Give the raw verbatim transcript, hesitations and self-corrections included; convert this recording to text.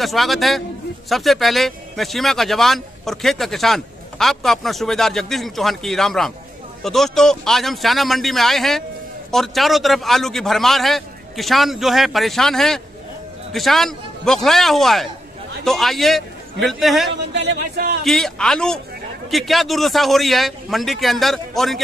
स्वागत है। सबसे पहले मैं सीमा का जवान और खेत का किसान आपका अपना सूबेदार जगदीश सिंह चौहान की राम राम। तो दोस्तों, आज हम स्याना मंडी में आए हैं और चारों तरफ आलू की भरमार है। किसान जो है परेशान है, किसान बौखलाया हुआ है। तो आइए मिलते हैं कि आलू की क्या दुर्दशा हो रही है मंडी के अंदर और इनके।